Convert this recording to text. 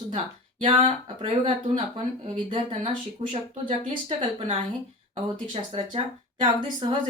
सुद्धा या प्रयोगातून आपण विद्यार्थ्यांना शिकू शकतो. ज्या क्लिष्ट कल्पना आहे भौतिकशास्त्राच्या, त्या अगदी सहज.